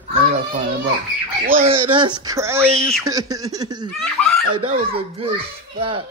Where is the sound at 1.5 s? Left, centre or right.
Right.